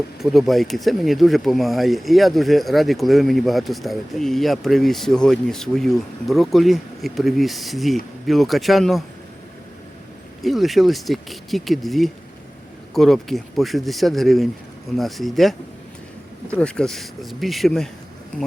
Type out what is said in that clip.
Вподобайки. Це мені дуже допомагає. І я дуже радий, коли ви мені багато ставите. І я привіз сьогодні свою брокколі і привіз свій білокачанно. І лишилось тільки дві коробки по 60 гривень у нас йде. Трошки з більшими.